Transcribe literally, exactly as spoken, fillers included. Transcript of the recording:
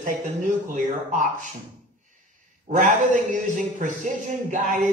Take the nuclear option. Rather than using precision-guided